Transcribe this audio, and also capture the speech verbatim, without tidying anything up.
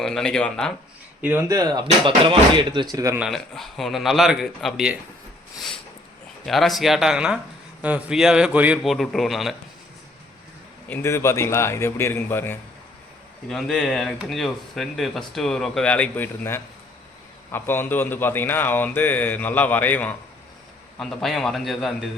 நினைக்க வேண்டாம். இது வந்து அப்படியே பத்திரமா அப்படியே எடுத்து வச்சுருக்கிறேன் நான். ஒன்று நல்லாயிருக்கு. அப்படியே யாராச்சும் கேட்டாங்கன்னா ஃப்ரீயாகவே கொரியர் போட்டு விட்ருவேன் நான். இந்த இது பார்த்தீங்களா, இது எப்படி இருக்குன்னு பாருங்கள். இது வந்து எனக்கு தெரிஞ்ச ஒரு ஃப்ரெண்டு, ஃபஸ்ட்டு ஒரு பக்கம் வேலைக்கு போயிட்டுருந்தேன். அப்போ வந்து வந்து பார்த்தீங்கன்னா அவன் வந்து நல்லா வரைவான். அந்த பையன் வரைஞ்சது தான் இந்த இது.